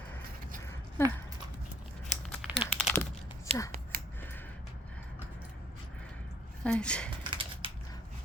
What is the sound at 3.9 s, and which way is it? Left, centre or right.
Scissors, right.